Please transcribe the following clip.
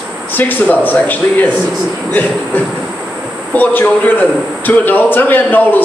Six of us, actually, yes. 4 children and 2 adults, and we had Noel.